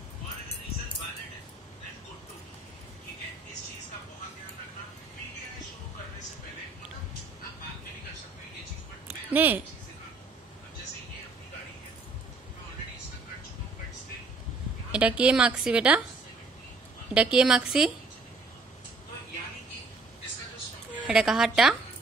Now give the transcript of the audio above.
ନେ। ଏଟା କିଏ ମାଖସି ବେଟା? ଏଟା କିଏ ମାଖସି? ଏଟା କାହାରଟା?